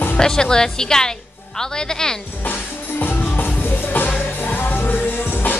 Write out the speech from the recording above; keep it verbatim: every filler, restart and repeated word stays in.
Push it, Lewis. You got it. All the way to the end.